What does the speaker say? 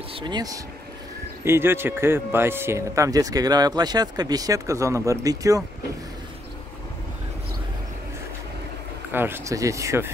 Вниз и идете к бассейну. Там детская игровая площадка, беседка, зона барбекю. Кажется, здесь еще